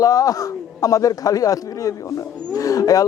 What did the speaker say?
আল্লাহ, আমাদের খালি হাত ফিরিয়ে দিও না।